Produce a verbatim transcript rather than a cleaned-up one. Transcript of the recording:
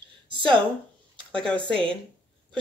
So, like I was saying,